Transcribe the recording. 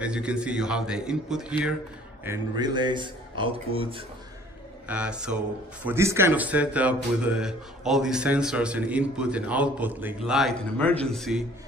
As you can see, you have the input here and relays, outputs. So for this kind of setup with all these sensors and input and output like light and emergency,